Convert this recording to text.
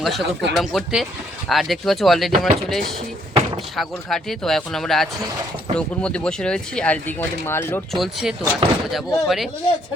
Gangasagar programme করতে। আর দেখতে পাচ্ছ অলরেডি আমরা চলে এসেছি সাগর ঘাটে। তো এখন আমরা আছি নৌকোর মধ্যে বসে রয়েছি, আর এদিকে আমাদের মাল লোড চলছে। তো আজকে আমরা যাবো ওপারে।